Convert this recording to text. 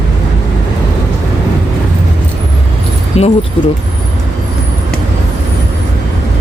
Nohut burun.